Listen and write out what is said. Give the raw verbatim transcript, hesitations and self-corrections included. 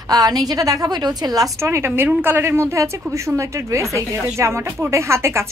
Next যেটা দেখাবো এটা হচ্ছে লাস্ট ওয়ান, এটা মেরুন কালারের মধ্যে আছে, খুবই সুন্দর একটা ড্রেস। এই যে জামাটা পুরোটাই হাতে কাজ।